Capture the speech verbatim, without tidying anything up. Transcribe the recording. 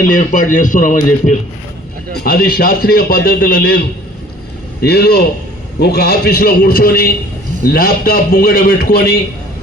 ఏర్పాటు చేస్తున్నామని చెప్పారు. అది శాస్త్రీయ పద్ధతిలో లేదు. ఏదో ఒక ఆఫీసులో కూర్చొని, ల్యాప్టాప్ ముంగట పెట్టుకొని.